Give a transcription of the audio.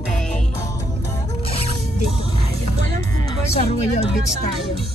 Bay. Dito tayo. Sa Royal Beach tayo.